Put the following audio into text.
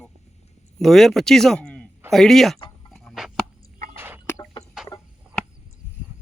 2250 idea.